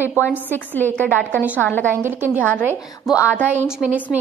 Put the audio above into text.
3.6 लेकर डाट का निशान लगाएंगे, लेकिन ध्यान रहे वो आधा इंच मैंने इसमें।